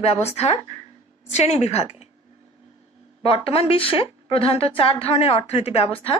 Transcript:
ব্যবস্থার শ্রেণী বিভাগে। বর্তমান বিশ্বে প্রধানত চার ধরনের অর্থনৈতিক ব্যবস্থা।